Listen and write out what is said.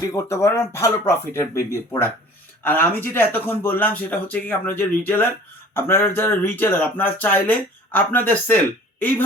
করতে পারবেন, ভালো প্রফিটের প্রোডাক্ট। আর আমি যেটা এতক্ষণ বললাম সেটা হচ্ছে কি, আপনার যে রিটেলার, আপনারা যারা রিটেলার, আপনারা চাইলে আপনাদের সেল এইভাবে।